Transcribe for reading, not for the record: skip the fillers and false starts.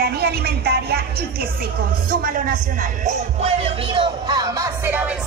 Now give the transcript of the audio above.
Alimentaria y que se consuma lo nacional. Un pueblo unido jamás será vencido.